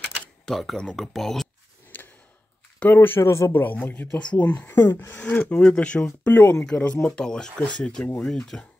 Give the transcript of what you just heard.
Так, а ну-ка, паузу. Короче, разобрал магнитофон. Вытащил. Пленка размоталась в кассете. Во, видите?